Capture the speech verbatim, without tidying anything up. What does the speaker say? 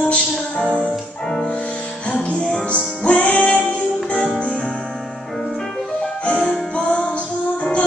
Shy. I guess when you met me, it was one of